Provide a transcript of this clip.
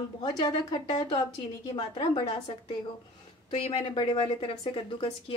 बहुत ज़्यादा खट्टा है तो आप चीनी की मात्रा बढ़ा सकते हो। तो ये मैंने बड़े वाले तरफ से कद्दूकस किया।